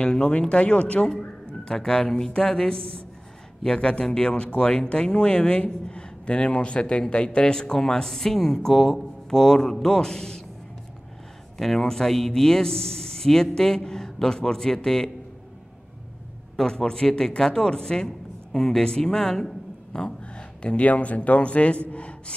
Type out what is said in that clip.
El 98, sacar mitades, y acá tendríamos 49, tenemos 73,5 por 2. Tenemos ahí 10, 7, 2 por 7, 2 por 7, 14, un decimal, ¿no? Tendríamos entonces